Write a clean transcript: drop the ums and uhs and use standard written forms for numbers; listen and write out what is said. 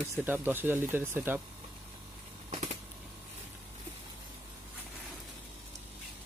Set up, 10,000 লিটারের set up.